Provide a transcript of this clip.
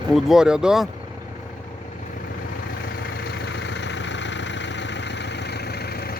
У два ряда.